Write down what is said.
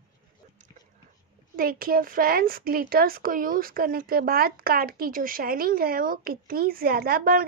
देखिए friends, glitters को use करने के बाद कार्ड की जो शाइनिंग है वो कितनी ज़्यादा बढ़।